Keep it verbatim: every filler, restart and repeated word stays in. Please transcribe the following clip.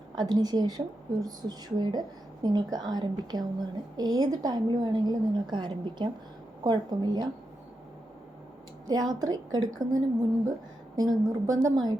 അതിനുശേഷം ഈ ഒരു സ്വിച്ച് വേർഡ് നിങ്ങൾക്ക് ആരംഭിക്കാവുന്നതാണ്. ഏത് ടൈമിൽ വേണമെങ്കിലും നിങ്ങൾക്ക് ആരംഭിക്കാം, കുഴപ്പമില്ല. രാത്രി കിടക്കുന്നതിന് മുൻപ് നിങ്ങൾ നിർബന്ധമായിട്ടും.